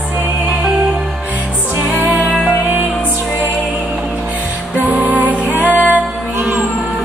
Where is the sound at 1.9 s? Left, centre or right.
Right.